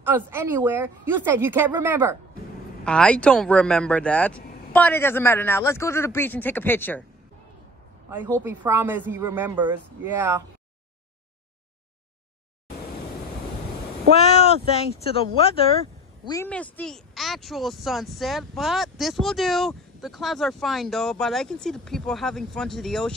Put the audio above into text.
Us anywhere. You said you can't remember. I don't remember that. But it doesn't matter now. Let's go to the beach and take a picture. I hope he promised he remembers. Yeah. Well, thanks to the weather, we missed the actual sunset, but this will do. The clouds are fine though, but I can see the people having fun to the ocean.